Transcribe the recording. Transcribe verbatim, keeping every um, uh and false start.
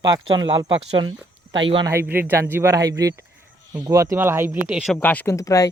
Pakchong, লাল Pakchong, Taiwan hybrid, Zanzibar hybrid, Guatemala hybrid, এসব ঘাস কিন্তু প্রায়।